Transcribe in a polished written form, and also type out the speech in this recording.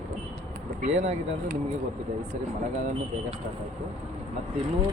But ಏನಾಗಿದೆ ಅಂದರೆ ನಿಮಗೆ ಗೊತ್ತಿದೆ, ಈ ಸರಿ ಮಳೆಗಾಲನೂ ಬೇಗ ಸ್ಟಾರ್ಟ್ ಆಯಿತು ಮತ್ತು ಇನ್ನೂ.